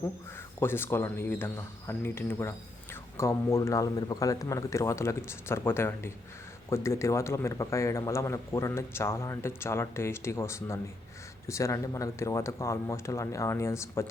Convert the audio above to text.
కోసేసుకోవాలండి. ఈ విధంగా అన్నిటిని కూడా ఒక 3-4 మిరపకాయలు అయితే మనకు తిరువాతలోకి సరిపోతాయండి. కొద్దిగా తిరువాతలో మిరపకాయ వేయడం వల్ల మన కూర అనేది చాలా అంటే చాలా టేస్టీగా వస్తుందండి. చూసారండి, మనకు తిరువాతకు ఆల్మోస్ట్ అన్ని ఆనియన్స్, పచ్చి.